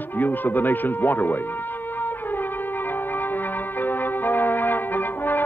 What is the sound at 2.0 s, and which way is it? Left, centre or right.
Music, left.